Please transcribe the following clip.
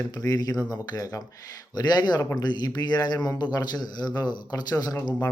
പ്രതികരിക്കുന്നത് നമുക്ക് കേൾക്കാം. ഒരു കാര്യം ഉറപ്പുണ്ട്, ഇ.പി. ജയരാജൻ മുമ്പ് കുറച്ച് ദിവസങ്ങൾക്ക് മുമ്പാണ്.